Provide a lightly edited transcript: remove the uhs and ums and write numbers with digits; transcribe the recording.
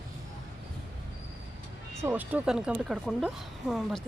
So ಅಷ್ಟು ಕನಕಾಂಬ್ರಿ ಕಡ್ಕೊಂಡು ಬರ್ತೀನಿ.